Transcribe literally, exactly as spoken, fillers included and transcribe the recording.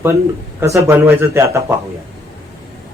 पण कसं बनवायचं ते आता पाहूया.